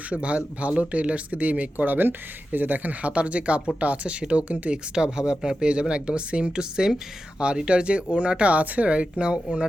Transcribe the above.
অবশ্যই ভালো টেইলার্সকে দিয়ে মেক করাবেন। এই যে দেখেন, হাতার যে কাপড়টা আছে সেটাও কিন্তু এক্সট্রাভাবে আপনারা পেয়ে যাবেন, একদম same to same. আর এটার যে ওড়নাটা আছে, রাইট now ওড়নাটা।